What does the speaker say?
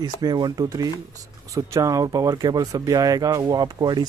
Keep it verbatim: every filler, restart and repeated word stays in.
इसमें one two three switch और power cable सब भी आएगा, वो आपको।